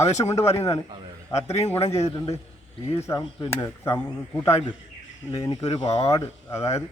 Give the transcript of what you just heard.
ആവേശം കൊണ്ട് പറയുന്നതാണ്. അത്രയും ഗുണം ചെയ്തിട്ടുണ്ട് ഈ പിന്നെ കൂട്ടായ്മ. എനിക്കൊരുപാട്, അതായത്.